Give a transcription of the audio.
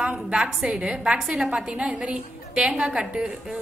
Back சைடில் பார்த்தீங்கன்னா இது மாதிரி தேங்காய் கட்டு.